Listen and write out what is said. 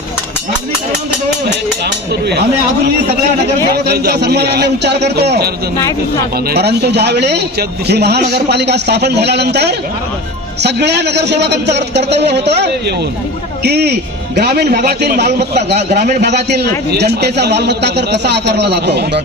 मागणी क्रमांक 2, आम्ही अजूनही सगळ्या नगरसेवकांचा सन्मानाने उच्चार करतो, परंतु ज्यावेळी ही महानगरपालिका स्थापन झाल्यानंतर सगळ्या नगरसेवकांचं कर्तव्य होतं की ग्रामीण भागातील मालमत्ता, ग्रामीण भागातील जनतेचा मालमत्ता कर कसा आकारला जातो.